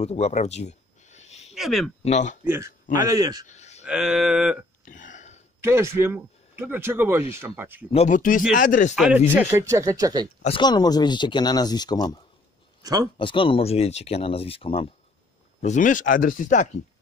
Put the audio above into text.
To była prawdziwy. Nie wiem, No. wiesz, ale wiesz, też wiem, to dlaczego wozisz tam paczki? No bo tu jest adres ten, widzisz? ale Czekaj, czekaj, czekaj. A skąd on może wiedzieć, jak ja na nazwisko mam? Co? A skąd on może wiedzieć, jak ja na nazwisko mam? Rozumiesz? Adres jest taki.